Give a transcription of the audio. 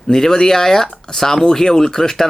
നിരവധിയായ സാമൂഹ്യ ഉത്കൃഷ്ട.